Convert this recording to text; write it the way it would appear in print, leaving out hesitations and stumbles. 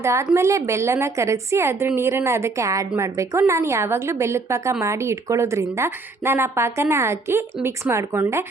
ಅದಾದಮೇಲೆ ಬೆಲ್ಲನ ಕರಗಿಸಿ ಅದ್ರ ನೀರನ್ನು ಅದಕ್ಕೆ ಆ್ಯಡ್ ಮಾಡಬೇಕು. ನಾನು ಯಾವಾಗಲೂ ಬೆಲ್ಲದ ಪಾಕ ಮಾಡಿ ಇಟ್ಕೊಳ್ಳೋದ್ರಿಂದ ನಾನು ಆ ಪಾಕನ ಹಾಕಿ ಮಿಕ್ಸ್ ಮಾಡಿಕೊಂಡೆ.